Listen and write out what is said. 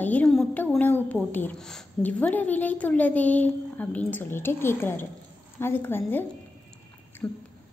வயிறு முட்டை உணவு போட்டீர், இவ்வளவு இளைத்துள்ளதே அப்படின்னு சொல்லிட்டு கேட்குறாரு. அதுக்கு வந்து.